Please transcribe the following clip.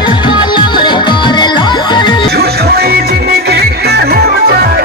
Colour करे। झूठोई जिंदगी के हो।